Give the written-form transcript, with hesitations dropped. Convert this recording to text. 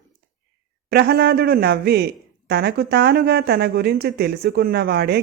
ప్రహ్లాదుడు నవ్వి, తనకు తానుగా తన గురించి తెలుసుకున్నవాడే.